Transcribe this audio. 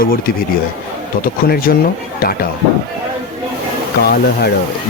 পরবর্তী ভিডিওয়। ততক্ষণের জন্য টাটা। কালহার।